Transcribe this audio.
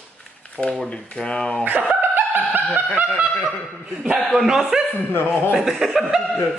Holy cow. ¿La conoces? No.